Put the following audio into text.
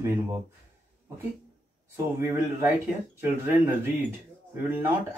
Main verb. Okay, so we will write here children read. We will not